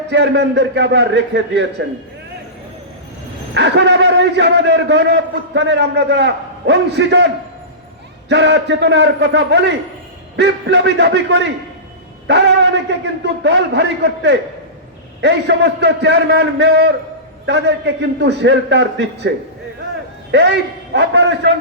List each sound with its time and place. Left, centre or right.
0.1 s a man's voice: right
3.5 s a man's voice: right
8.3 s a man's voice: right
20.3 s a man's voice: right